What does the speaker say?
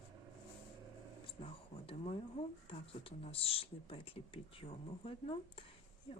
Знаходимо його. Так, тут у нас йшли петлі підйому, видно. І